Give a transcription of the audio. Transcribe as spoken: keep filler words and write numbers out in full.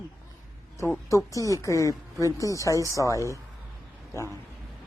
ทุกทุกที่คือพื้นที่ใช้สอย จ้ะ